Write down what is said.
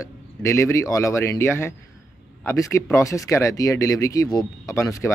Delivery all over India है। अब इसकी प्रोसेस क्या रहती है डिलीवरी की, वो अपन उसके बारे।